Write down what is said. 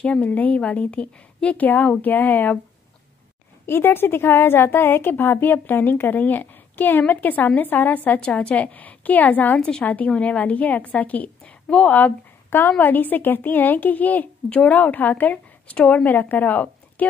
मिलने ही वाली थी, ये क्या हो गया है अब। इधर से दिखाया जाता है कि भाभी अब प्लानिंग कर रही हैं कि अहमद के सामने सारा सच आ जाए कि अजान से शादी होने वाली है अक्सा की। वो अब काम वाली से कहती हैं कि ये जोड़ा उठाकर स्टोर में रख कर आओ कि।